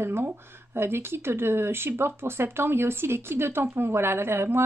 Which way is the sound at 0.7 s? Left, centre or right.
Right.